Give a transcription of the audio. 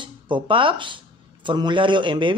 Pop-ups, formulario.